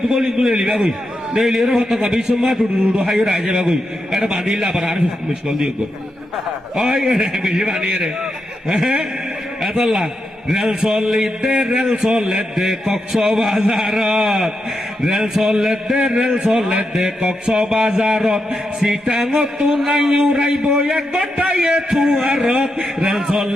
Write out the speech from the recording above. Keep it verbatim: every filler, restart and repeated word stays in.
গলি দূরে লিবা গই ডেইলি হত কবি সময় টুডু টুডু হাই রাই যাবা গই এটা বাঁধিলে আবার আর মুশকিল দিয়ে গো ওই বেশি বানিয়ে রে এতলা রেল চলিতে রেল চলে দে কক্সবাজারত, রেল চলে দে রেল চলে দে কক্সবাজারত, সিটাঙতো নাই উড়াইব এক ঘন্টায় থুয়ারত, রেল চলে।